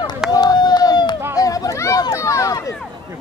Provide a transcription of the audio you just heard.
Coffee! Hey, how about a coffee? Coffee!